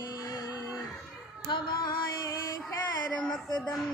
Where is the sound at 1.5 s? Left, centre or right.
Left.